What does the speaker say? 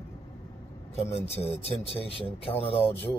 Come into temptation, count it all joy.